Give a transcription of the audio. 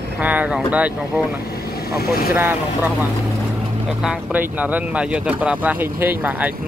ហាកងដែកបងប្អូនអរគុណច្រើនបងប្រុសបាទនៅខាងព្រែកណារិនបាទយកទៅប្រើប្រាស់ហេងហេងបាទឯក។